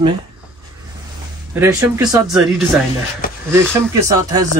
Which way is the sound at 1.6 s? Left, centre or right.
Centre.